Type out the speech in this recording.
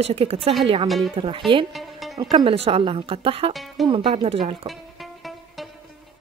باش هكاك تسهل لي عملية الرحيان. نكمل ان شاء الله نقطعها ومن بعد نرجع لكم.